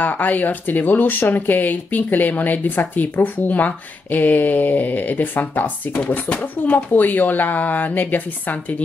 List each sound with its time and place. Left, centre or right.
0.0 s speech: left